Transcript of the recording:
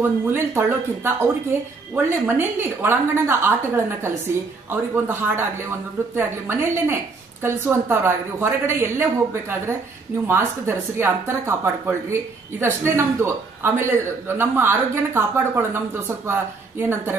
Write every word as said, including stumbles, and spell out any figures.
ಒಂದು ಮೂಲೆಯಲ್ಲಿ ತಳ್ಳೋಕ್ಕಿಂತ ಅವರಿಗೆ ಒಳ್ಳೆ ಮನೆಯಲ್ಲಿ ಒಳಾಂಗಣದ ಆಟಗಳನ್ನ ಕಲಿಸಿ, ಅವ್ರಿಗೆ ಒಂದು ಹಾಡಾಗ್ಲಿ ಒಂದು ನೃತ್ಯ ಆಗ್ಲಿ ಮನೆಯಲ್ಲೇನೆ ಕಲಿಸುವಂತವ್ರಾಗ್ರಿ. ಹೊರಗಡೆ ಎಲ್ಲೇ ಹೋಗ್ಬೇಕಾದ್ರೆ ನೀವು ಮಾಸ್ಕ್ ಧರಿಸ್ರಿ, ಅಂತರ ಕಾಪಾಡ್ಕೊಳ್ರಿ, ಇದಷ್ಟೇ ನಮ್ದು. ಆಮೇಲೆ ನಮ್ಮ ಆರೋಗ್ಯನ ಕಾಪಾಡ್ಕೊಳ್ಳೋ ನಮ್ದು ಸ್ವಲ್ಪ ಏನಂತಾರೆ.